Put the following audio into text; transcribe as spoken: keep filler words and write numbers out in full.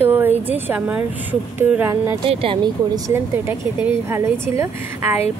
তো এই যে আমার শুক্তো রান্নাটা, এটা আমি করেছিলাম, তো এটা খেতে বেশ ভালোই ছিল। আর।